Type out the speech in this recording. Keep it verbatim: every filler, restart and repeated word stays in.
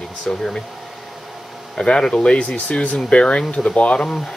You can still hear me. I've added a Lazy Susan bearing to the bottom.